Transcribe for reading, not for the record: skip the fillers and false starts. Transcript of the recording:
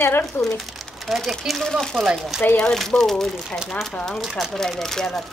રડતું નહીં. હવે તે ખીલું ન ખોલાય. તઈ હવે બહુ ઓલું થાય, નાખા અંગૂઠા ભરાઈ જાય પેલા.